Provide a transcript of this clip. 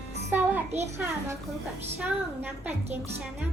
สวัสดีค่ะ มาพบกับช่องนักปั่นเกม Channel.